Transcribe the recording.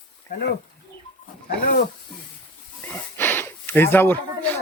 Hello hello. हे जावर.